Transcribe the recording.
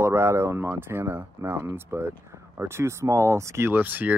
Colorado and Montana mountains, but our two small ski lifts here.